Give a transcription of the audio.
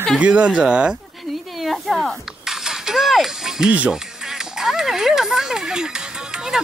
いけたんじゃない？見てみましょう。すごい。いいじゃん。あ、でも色がなんでいいの。